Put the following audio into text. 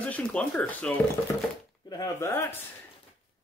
Transition clunker. So I'm gonna have that.